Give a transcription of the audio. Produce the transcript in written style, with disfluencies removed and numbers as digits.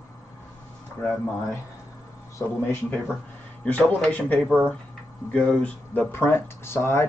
Grab my sublimation paper. Your sublimation paper goes the print side.